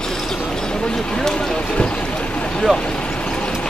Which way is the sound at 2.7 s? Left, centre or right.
Right.